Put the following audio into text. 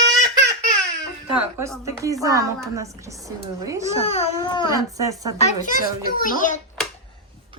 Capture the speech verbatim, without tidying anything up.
Так, ось такий замок у нас красивий вийшов. Мама, Принцеса дивиться у вікно.